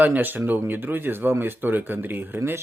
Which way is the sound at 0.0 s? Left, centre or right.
Right.